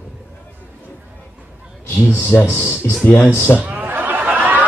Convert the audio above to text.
Jesus is the answer.